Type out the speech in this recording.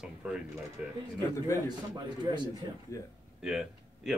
Something crazy like that. You know? He's getting dressed. Somebody's dressing him. Yeah. Yeah. Yeah.